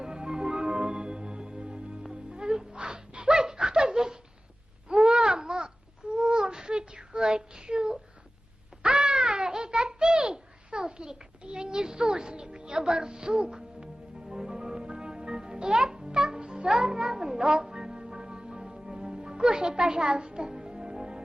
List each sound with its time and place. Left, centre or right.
0.0 s music: right
2.7 s a sound: right
3.4 s laughter: right
4.9 s babbling: right
8.8 s a sound: right
13.7 s music: centre